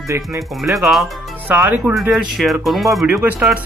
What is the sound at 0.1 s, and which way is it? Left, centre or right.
Speech, right.